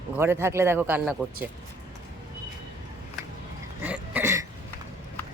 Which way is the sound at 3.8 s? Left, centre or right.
Centre.